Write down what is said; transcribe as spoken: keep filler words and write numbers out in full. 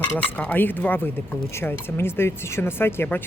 Пласка, а їх два види, виходить. Мені здається, що на сайті я бачила.